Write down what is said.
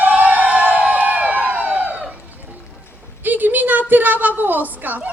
I gmina Tyrawa Wołoska.